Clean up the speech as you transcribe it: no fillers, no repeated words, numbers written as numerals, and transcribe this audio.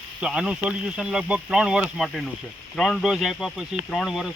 તો આનું સોલ્યુશન લગભગ 3 વર્ષ માટેનું છે. 3 ડોઝ આપ્યા પછી 3 વર્ષ.